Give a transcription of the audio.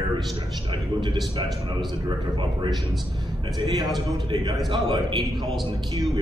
Stretched. I could go into dispatch when I was the director of operations and I'd say, hey, how's it going today, guys? Oh, like 80 calls in the queue. We